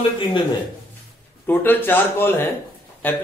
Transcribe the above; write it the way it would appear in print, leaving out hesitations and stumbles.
में प्रीमियम है। Total 4 call है।